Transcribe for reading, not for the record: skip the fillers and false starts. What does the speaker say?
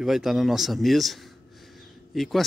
Que vai estar na nossa mesa. E com a